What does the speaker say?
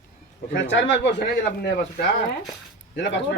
4 মাস বয়স হয়ে গেল আপনি বাছুরটা। হ্যাঁ। যেটা বাছুরটা।